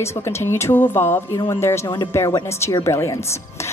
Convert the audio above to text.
Will continue to evolve even when there is no one to bear witness to your brilliance.